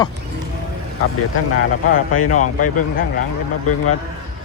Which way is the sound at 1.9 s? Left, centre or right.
Left.